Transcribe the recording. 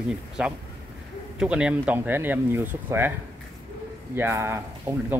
Nhìn cuộc sống. Chúc anh em, toàn thể anh em nhiều sức khỏe và ổn định công.